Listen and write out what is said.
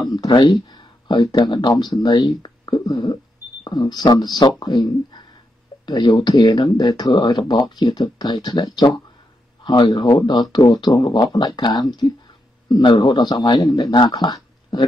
មន្ត្រី ហើយទាំងឧត្តមសេនីយ៍សន្តិសុខហើយយោធាហ្នឹង ដែលធ្វើឲ្យរបបប្រជាធិបតេយ្យធ្លាក់ចុះ ហើយរហូតដល់ទ្រទ្រង់របបផ្ដាច់ការនៅរហូតដល់សម័យហ្នឹង អ្នកណាខ្លះ?